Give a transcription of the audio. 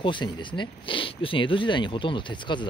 後世にですね、要するに江戸時代にほとんど手つかず。